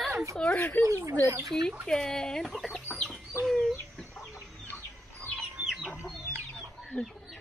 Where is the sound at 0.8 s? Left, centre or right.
Right.